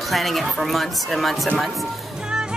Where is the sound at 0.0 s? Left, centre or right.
Centre.